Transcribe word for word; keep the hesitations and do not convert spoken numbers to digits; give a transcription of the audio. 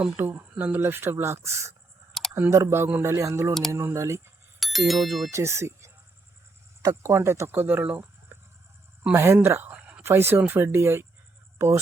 To Nandu Lifestyle Vlogs. అందరూ బాగుండాలి, అందులో నేను ఉండాలి. ఈరోజు వచ్చేసి తక్కువ అంటే తక్కువ ధరలో Mahindra five seven five D I power.